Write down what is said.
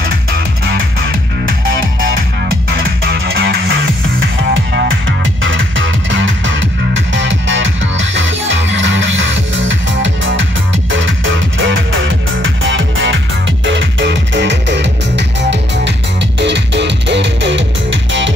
(no speech)